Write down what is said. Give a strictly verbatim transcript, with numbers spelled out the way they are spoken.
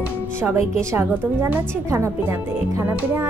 সবাইকে স্বাগতম জানাচ্ছি খানাপিনাতে। খানাপিনা।